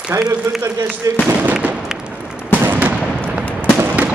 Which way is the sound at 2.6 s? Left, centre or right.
Right.